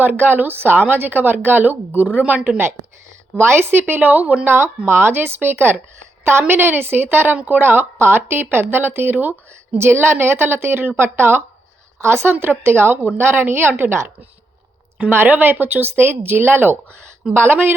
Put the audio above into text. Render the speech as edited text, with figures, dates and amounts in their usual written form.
వర్గాలు, సామాజిక వర్గాలు గుర్రుమంటున్నాయి. వైసీపీలో ఉన్న మాజీ స్పీకర్ తమ్మినేని సీతారాం కూడా పార్టీ పెద్దల తీరు, జిల్లా నేతల తీరుల పట్ల అసంతృప్తిగా ఉన్నారని అంటున్నారు. మరోవైపు చూస్తే జిల్లాలో బలమైన